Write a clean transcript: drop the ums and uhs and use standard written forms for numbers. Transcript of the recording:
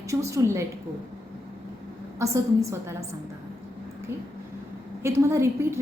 Choose to let go, असं तुम्ही स्वतःला सांगता आहात. ओके, हे तुम्हाला रिपीट.